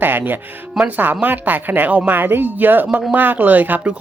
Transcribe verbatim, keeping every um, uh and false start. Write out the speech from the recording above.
แต่เนี่ยมันสามารถแตกแขนงออกมาได้เยอะมากๆเลยครับทุก